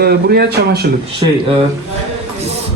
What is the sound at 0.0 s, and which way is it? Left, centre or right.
Speech, right.